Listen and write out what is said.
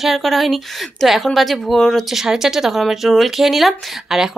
Share করা হয়নি। তো এখন বাজে ভোর হচ্ছে 4:30, তখন আমরা একটু রোল খেয়ে নিলাম। আর এখন।